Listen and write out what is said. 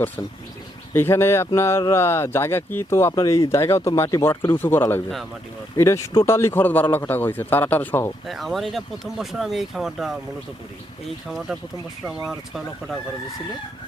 করছেন। এখানে আপনার জায়গা কি তো আপনার এই জায়গাও তো মাটি ভরাট করে উঁচু করা লাগবে। হ্যাঁ, মাটি ভরাট। এটা টোটালি খরচ 12 লক্ষ টাকা হয়েছে চারাটার সহ। তাই আমার এটা প্রথম বছর আমি এই খামারটা মূলত করি। এই খামারটা প্রথম বছর আমার 6 লক্ষ টাকা খরচ হয়েছিল।